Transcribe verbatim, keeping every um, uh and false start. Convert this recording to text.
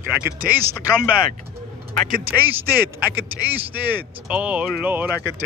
I can taste the comeback. I can taste it. I can taste it. Oh, Lord, I can taste.